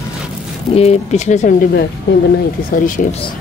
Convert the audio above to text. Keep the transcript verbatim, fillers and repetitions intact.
ये पिछले संडे बैठ के बनाई थी सारी शेप्स।